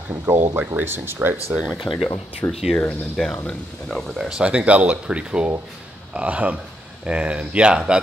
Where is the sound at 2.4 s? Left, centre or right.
Left.